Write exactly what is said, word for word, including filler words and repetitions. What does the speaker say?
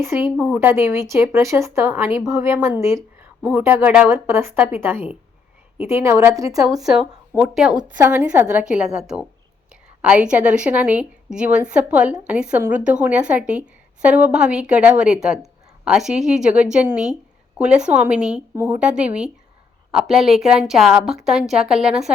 श्री मोहटा देवीचे प्रशस्त आणि भव्य मंदिर मोहटा गडावर प्रस्थापित आहे. इथे नवरात्रीचा उत्सव मोठ्या उत्साहाने साजरा केला जातो. आईच्या दर्शनाने जीवन सफल आणि समृद्ध होण्यासाठी सर्व भाविक गडावर येतात. अशी ही जगज्जननी कुलस्वामिनी मोहटा देवी आपल्या लेकरांच्या, भक्तांच्या कल्याणासाठी.